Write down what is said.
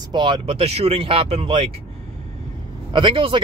Spot, but the shooting happened like, I think it was like